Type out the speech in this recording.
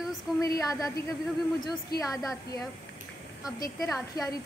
उसको मेरी याद आती, कभी कभी मुझे उसकी याद आती है। अब देखते राखी आ रही।